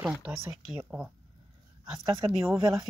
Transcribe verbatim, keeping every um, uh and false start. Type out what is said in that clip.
Pronto, essa aqui, ó. As cascas de ovo, ela fica